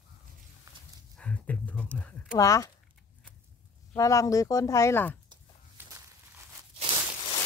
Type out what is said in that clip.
เต็มท้องแล้ว หวา ฝรั่งหรือคนไทยล่ะ